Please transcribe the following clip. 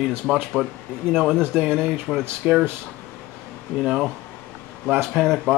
Need as much, but you know, in this day and age when it's scarce, you know, last panic buy.